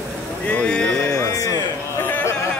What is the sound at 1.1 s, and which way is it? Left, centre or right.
Music, left.